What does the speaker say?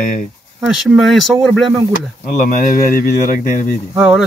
شما يصور بلا ما نقول له. والله ما على بالي بلي راك داير فيديو. ولا.